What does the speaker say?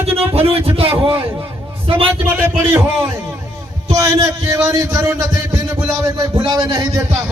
સમાજનું ભલું ઈચ્છતા હોય, સમાજ માટે પડી હોય તો એને કહેવાની જરૂર નથી. બિન બુલાવે કોઈ ભૂલાવે નહીં દેતા.